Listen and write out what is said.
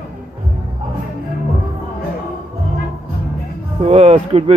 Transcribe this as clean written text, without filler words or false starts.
Well, that's good.